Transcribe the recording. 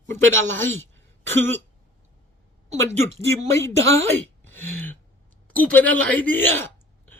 มันเป็นอะไร คือ มันหยุดยิ้มไม่ได้ กูเป็นอะไรเนี่ย